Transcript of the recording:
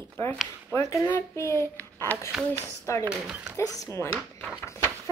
We're gonna be actually starting with this one.